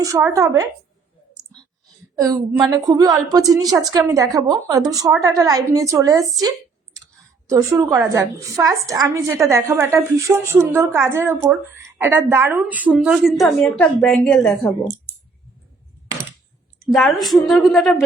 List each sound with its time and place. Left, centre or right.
0.0 s a woman's voice: centre
2.1 s a woman's voice: centre
7.4 s a woman's voice: centre
16.9 s a woman's voice: centre